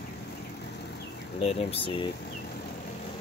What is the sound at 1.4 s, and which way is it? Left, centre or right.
Speech, left.